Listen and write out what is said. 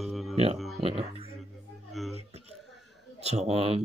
Yeah. So,